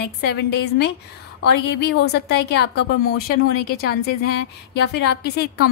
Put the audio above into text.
Next 7 days में। और ये भी हो सकता है कि आपका प्रमोशन होने के चांसेस हैं, या फिर आप किसी